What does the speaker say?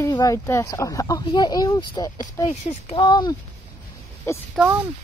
Road there. Oh yeah, Eel space is gone. It's gone.